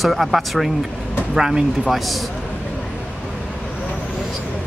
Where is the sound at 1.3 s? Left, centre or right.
Centre.